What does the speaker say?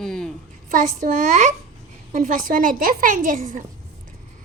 First one, మన first one అయితే find చేసేసాం.